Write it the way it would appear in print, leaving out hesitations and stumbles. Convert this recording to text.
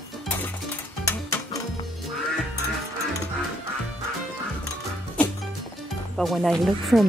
But when I look from